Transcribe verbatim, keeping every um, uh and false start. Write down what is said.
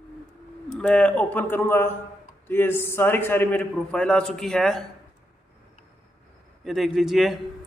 मैं ओपन करूँगा तो ये सारी की सारी मेरी प्रोफाइल आ चुकी है, ये देख लीजिए।